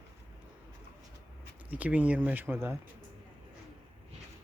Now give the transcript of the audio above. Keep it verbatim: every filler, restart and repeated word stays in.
iki bin yirmi beş model.